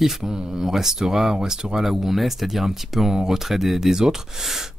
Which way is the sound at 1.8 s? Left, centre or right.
Centre.